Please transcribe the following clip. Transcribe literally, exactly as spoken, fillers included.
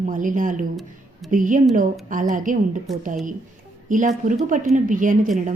మలినాలు బియ్యంలో అలాగే ఉండిపోతాయి. ఇలా పురుగు పట్టిన బియ్యాన్ని తినడం.